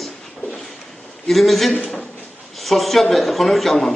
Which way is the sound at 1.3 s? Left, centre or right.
Centre.